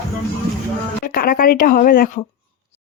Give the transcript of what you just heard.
কাড়াকাড়িটা হবে দেখো।